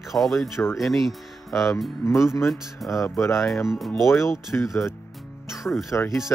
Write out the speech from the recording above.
college or any movement, but I am loyal to the truth. He said.